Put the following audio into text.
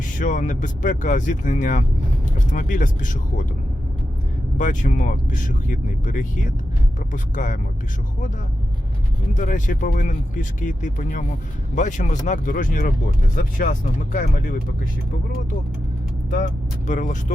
Що небезпека зіткнення автомобіля з пішоходом. Бачимо пішохідний перехід, пропускаємо пішохода. Він, до речі, повинен пішки йти по ньому. Бачимо знак дорожньої роботи. Завчасно вмикаємо лівий показчик повороту та перелаштовуємо.